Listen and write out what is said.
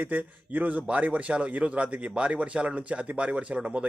అయితే ఈరోజు భారీ వర్షాలు, ఈరోజు రాత్రికి భారీ వర్షాల నుంచి అతి భారీ వర్షాలు నమోదు.